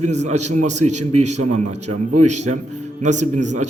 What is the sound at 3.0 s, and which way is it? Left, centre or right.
Speech, right.